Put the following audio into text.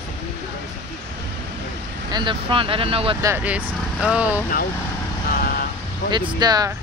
In the front, I don't know what that is. Oh, it's the